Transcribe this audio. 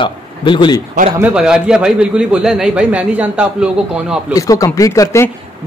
बिल्कुल ही, और हमें बता दिया भाई, बिल्कुल ही बोल रहा है नहीं भाई मैं नहीं जानता आप लोगों को, कौन हो आप लोग। इसको कंप्लीट करते हैं।